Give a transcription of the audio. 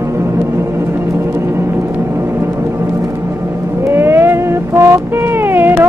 El coquero.